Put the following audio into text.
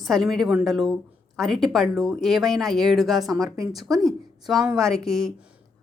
సలిమిడి ఉండలు, అరటిపళ్ళు ఏవైనా 7గా సమర్పించుకొని స్వామివారికి.